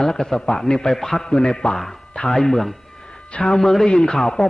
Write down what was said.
ลกัสสปะนี่ไปพักอยู่ในป่าท้ายเมือง ชาวเมืองได้ยินข่าวก็